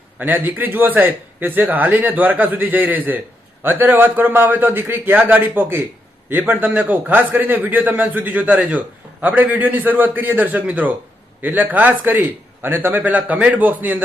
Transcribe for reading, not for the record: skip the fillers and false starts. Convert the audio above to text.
અને આ દીકરી જુઓ સાહેબ, કે છેક હાલીને દ્વારકા સુધી જઈ રહી છે. અત્યારે વાત કરવામાં આવે તો દીકરી ક્યાં ગાડી પોકી એ પણ તમને કહું. ખાસ કરીને વિડીયો તમે અંત સુધી જોતા રહેજો. આપણે વિડીયોની શરૂઆત કરીએ દર્શક મિત્રો, એટલે ખાસ કરી અને તમે પેલા કમેન્ટ બોક્સની અંદર.